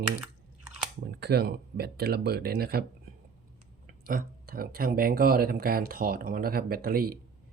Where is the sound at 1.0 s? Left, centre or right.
Right.